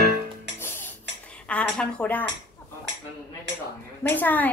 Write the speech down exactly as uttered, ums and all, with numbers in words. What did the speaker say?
อ่ะท่อนโคด้า มันไม่ได้ต่อ ไม่ใช่